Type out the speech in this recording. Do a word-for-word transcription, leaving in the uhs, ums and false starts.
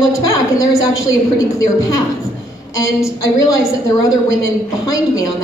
Looked back, and there was actually a pretty clear path. And I realized that there were other women behind me on